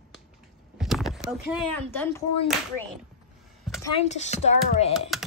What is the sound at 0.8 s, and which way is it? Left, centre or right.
Speech, centre.